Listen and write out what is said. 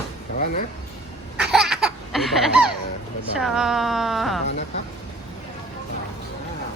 แต่ว่านะ บ๊ายบายบ๊ายบาย ชอบ นะครับ